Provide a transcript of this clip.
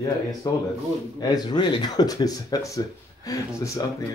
Yeah, installed it. Good, good. Yeah, it's really good. He says. So something.